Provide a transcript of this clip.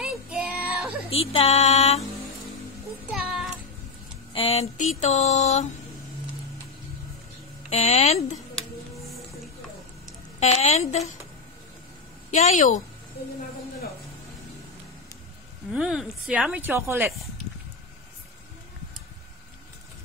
Thank you. Tita. Tita. And Tito. And Yayo. It's yummy chocolate.